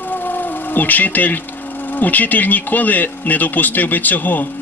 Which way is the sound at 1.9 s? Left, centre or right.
Left.